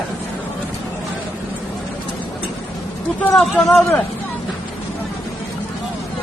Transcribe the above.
Bu taraftan abi.